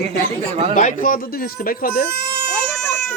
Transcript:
Bike খাওয়া দে, তুই bike খাওয়া দে।